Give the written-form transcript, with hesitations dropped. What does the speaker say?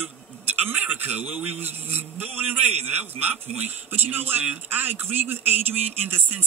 America, where we was born and raised. And that was my point. But you know what? I agree with Adrian in the sense.